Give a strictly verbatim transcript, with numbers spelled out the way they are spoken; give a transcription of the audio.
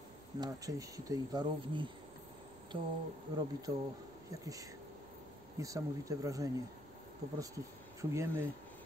Na części tej warowni, to robi to jakieś niesamowite wrażenie. Po prostu czujemy.